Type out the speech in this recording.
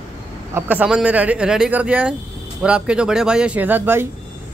आपका सामान मैं रेडी कर दिया है। और आपके जो बड़े भाई है शहजाद भाई।